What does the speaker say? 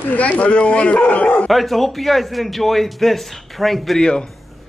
I don't want to. Hope you guys did enjoy this prank video.